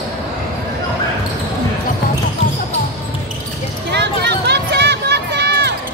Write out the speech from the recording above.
Get out, get out, box out, box out!